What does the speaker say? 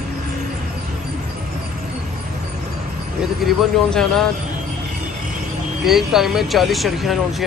ये तकरीबन जो है ना एक टाइम में 40 चरखियाँ जो सी।